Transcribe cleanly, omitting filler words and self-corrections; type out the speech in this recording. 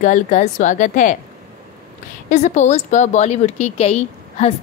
Girl का स्वागत है। इस पोस्ट पर बॉलीवुड की कई।